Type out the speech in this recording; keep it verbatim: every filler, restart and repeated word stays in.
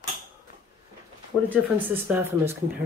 What a difference this bathroom is compared.